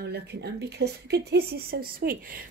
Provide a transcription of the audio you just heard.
Looking, and because look at this, it's so sweet.